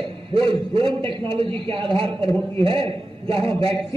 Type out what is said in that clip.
वो इस drone technology के आधार पर होती है, जहां वैक्सीन।